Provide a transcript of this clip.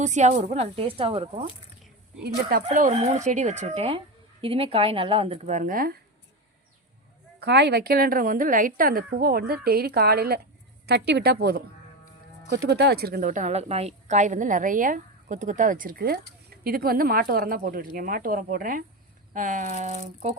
ஜூஸியாகவும் இருக்கும், நல்லா டேஸ்ட்டாகவும் இருக்கும். இந்த டப்பில் ஒரு 3 செடி வச்சு விட்டேன். இதுவுமே காய் நல்லா வந்திருக்கு பாருங்கள். காய் வைக்கலன்றவங்க வந்து லைட்டாக அந்த பூவை வந்து டெய்லி காலையில் தட்டி விட்டால் போதும். கொத்து கொத்தாக வச்சுருக்கு இந்த வட்டம். நல்லா காய் வந்து நிறைய கொத்து கொத்தாக வச்சுருக்கு. இதுக்கு வந்து மாட்டு உரம் தான் போட்டுட்ருக்கேன். மாட்டு உரம் போடுறேன். கோகோ.